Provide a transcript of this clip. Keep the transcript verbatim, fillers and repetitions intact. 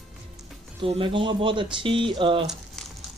तो मैं कहूँगा बहुत अच्छी।